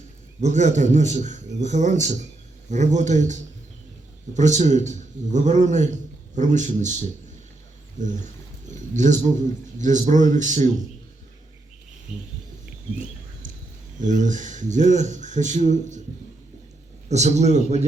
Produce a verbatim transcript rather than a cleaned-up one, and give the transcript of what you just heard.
Багато наших вихованців работает, працюють в оборонной промышленности е, для, зб- для Збройних сил. Е, Я хочу особливо подякувати.